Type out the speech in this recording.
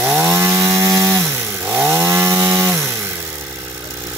(no speech)